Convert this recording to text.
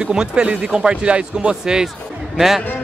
Fico muito feliz de compartilhar isso com vocês, né?